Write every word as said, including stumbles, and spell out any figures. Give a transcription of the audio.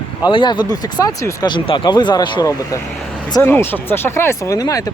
Але я веду фіксацію, скажімо так, а ви зараз що робите? Це, ну, ша- це шахрайство, ви не маєте.